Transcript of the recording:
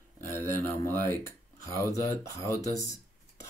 And then I'm like, how does